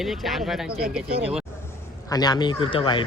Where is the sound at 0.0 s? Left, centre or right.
Centre.